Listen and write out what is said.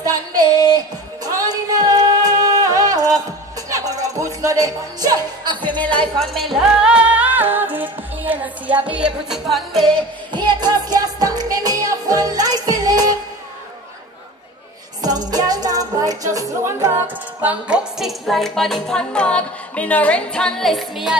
Stand me, money enough. Never a boots no day. Sure, I feel me life and me love it. You know see I be a pretty pan me. Haters can't stop me, me have one life to live. Some gyal now buy just slow and back. Bank book stick like body pan mag. Me no rent unless me a